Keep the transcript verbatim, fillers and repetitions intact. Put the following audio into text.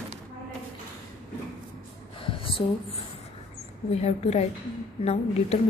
So we have to write now determinant.